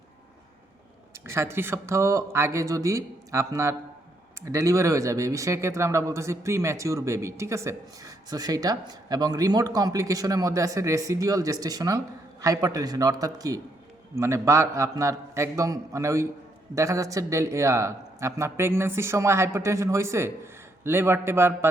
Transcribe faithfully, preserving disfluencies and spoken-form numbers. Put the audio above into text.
সাঁত্রিশ সপ্তাহ আগে যদি আপনার ডেলিভারি হয়ে যাবে বেবি, সেক্ষেত্রে আমরা বলতেছি pre mature baby, ঠিক আছে? সো সেইটা। এবং রিমোট কমপ্লিকেশনের মধ্যে আছে residual gestational hypertension, অর্থাৎ কি মানে বা আপনার একদম মানে ওই দেখা যাচ্ছে ডেল আপনার প্রেগনেন্সির সময় হাইপারটেনশন হয়েছে, লেবার টেবার।